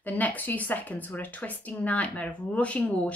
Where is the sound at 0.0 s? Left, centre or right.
Left.